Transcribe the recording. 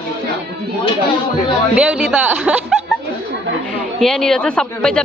बेहुली त यहाँनिर चाहिँ सबैजना।